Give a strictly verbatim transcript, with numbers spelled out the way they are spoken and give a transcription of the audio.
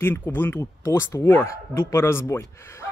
Cuvântul post-war, după război.